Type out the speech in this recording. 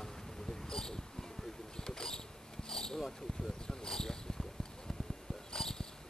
From the village football, improve village football. All I talked to at Sunday was the office girl, and.